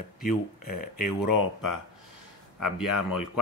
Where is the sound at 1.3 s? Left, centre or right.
Left.